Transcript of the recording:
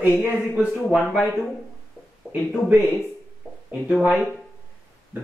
Area is equals to 1 by 2 into base into height. The